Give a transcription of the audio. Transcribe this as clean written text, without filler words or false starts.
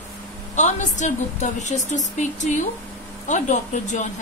A Mr. Gupta wishes to speak to you. A Dr. John.